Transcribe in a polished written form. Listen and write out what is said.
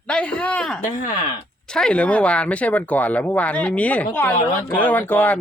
ได้ห้า ได้ห้า ใช่เหรอเมื่อวานไม่ใช่วันก่อนเหรอเมื่อวานไม่มี วันก่อนวันก่อน เออวันก่อน